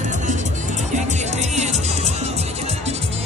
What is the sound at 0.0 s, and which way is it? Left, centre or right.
Music, right.